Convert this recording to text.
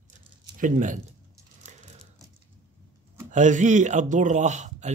في المال. هذه الضرة.